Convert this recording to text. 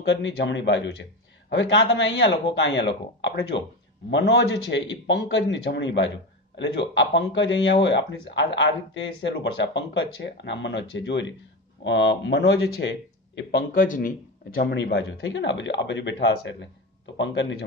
પંકજની જમણી બાજુ છે. હવે કાં તમે અહીંયા લખો, કાં અહીંયા લખો. આપણે જો મનોજ છે એ પંકજની જમણી બાજુ, એટલે જો આ પંકજ અહીંયા હોય, આપણી આ રીતે સહેલું પડશે. આ પંકજ છે અને આ મનોજ છે. જો મનોજ છે એ પંકજની જમણી બાજુ થઈ ગયું ને, આ બાજુ બેઠા હશે એટલે તો પંકજની.